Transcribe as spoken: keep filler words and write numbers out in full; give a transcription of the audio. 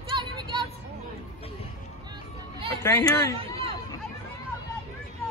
I can't hear you.